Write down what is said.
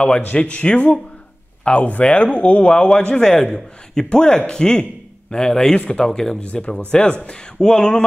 Ao adjetivo, ao verbo ou ao advérbio. E por aqui, né, era isso que eu estava querendo dizer para vocês, o aluno.